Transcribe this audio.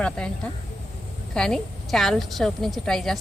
పడతాయంట. కానీ చాలా సేపు నుంచి ట్రై చేస్తాను.